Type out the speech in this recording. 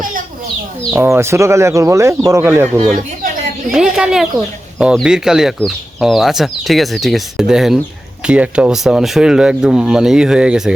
ও, ছোট কালিয়াকৈর বলে, বড় কালিয়াকৈর বলে? বীর কালিয়াকৈর। ও, বীর কালিয়াকৈর। ও আচ্ছা, ঠিক আছে ঠিক আছে। দেখেন কি একটা অবস্থা, মানে শরীরটা একদম মানে ই হয়ে গেছে।